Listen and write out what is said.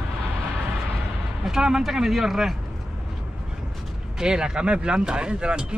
Esta es la manta que me dio el rey. La cama es blanda, ¿eh? De la antigua.